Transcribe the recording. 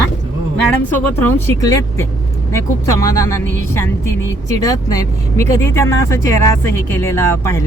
Madam सोबत राहून शिकलेत ते. नाही, खूप समाधानाने, शांतीने, चिडत नाहीत. मी कधी त्यांना असं चेहरा असं हे केलेला पाहिलं.